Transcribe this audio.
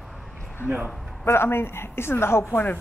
No. But I mean, isn't the whole point of